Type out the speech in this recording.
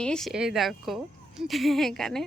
এই দেখো এখানে।